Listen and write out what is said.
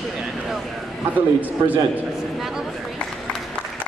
Athletes present. Mat level 3.